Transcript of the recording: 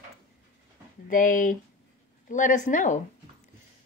They let us know.